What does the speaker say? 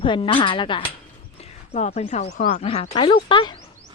เพิ่นนะคะ แล้วก็ รอเพิ่นเข้าคอกนะคะ ไปลูกไป